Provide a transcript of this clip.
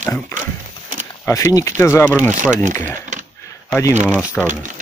А финики-то забраны, сладенькое. Один он оставлен.